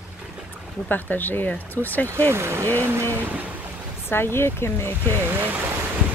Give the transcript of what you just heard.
Vous partagez tout ce hene yene saye kemeke.